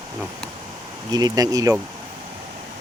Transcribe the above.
Ano, gilid ng ilog.